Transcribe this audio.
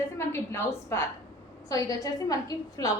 వచ్చేసి మనకి blouse part. So ఇది వచ్చేసి మనకి ఫ్లవర్.